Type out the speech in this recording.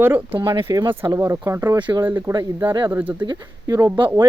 ಇವರು ತುಂಬಾ ಫೇಮಸ್, ಹಲವಾರು ಕಾಂಟ್ರವರ್ಸಿಗಳಲ್ಲಿ ಕೂಡ ಇದ್ದಾರೆ. ಅದರ ಜೊತೆಗೆ ಇವರೊಬ್ಬ.